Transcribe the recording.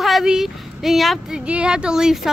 Heavy, then you have to leave some.